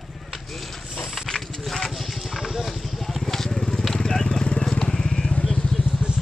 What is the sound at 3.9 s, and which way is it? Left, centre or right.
Vehicle, centre.